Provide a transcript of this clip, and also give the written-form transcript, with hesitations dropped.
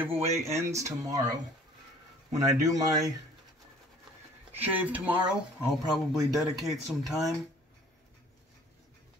Giveaway ends tomorrow. When I do my shave tomorrow, I'll probably dedicate some time.